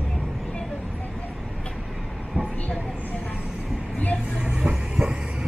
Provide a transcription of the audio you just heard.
ありがとうございます。次の発車は神谷町。